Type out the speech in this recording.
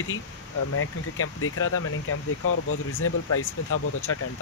थी। मैं क्योंकि कैंप देख रहा था, मैंने कैंप देखा और बहुत रीज़नेबल प्राइस में था, बहुत अच्छा टेंट था।